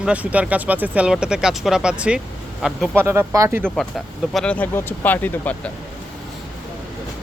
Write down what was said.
আমরা সুতার কাজ পাচ্ছি, সালোয়ারটাতে কাজ করা পাচ্ছি। আর দোপাট্টাটা পার্টি দোপাট্টা, দোপাট্টাটা থাকবে হচ্ছে পার্টি দোপাট্টা।